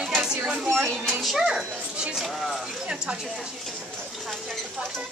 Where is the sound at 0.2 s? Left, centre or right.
Centre.